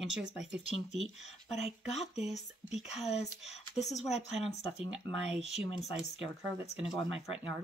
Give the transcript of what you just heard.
Inches by 15 feet, but I got this because this is what I plan on stuffing my human-sized scarecrow that's going to go on my front yard.